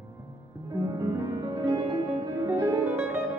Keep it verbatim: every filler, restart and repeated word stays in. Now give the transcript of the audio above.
(no speech)